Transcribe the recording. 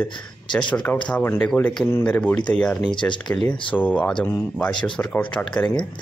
Chest workout था Monday को, लेकिन मेरे बॉडी तैयार नहीं चेस्ट के लिए। सो आज हम biceps workout start करेंगे।